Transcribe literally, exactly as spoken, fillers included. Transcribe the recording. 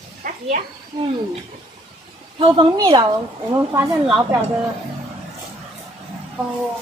大姐。嗯，偷蜂蜜了，我们发现老表的。哦。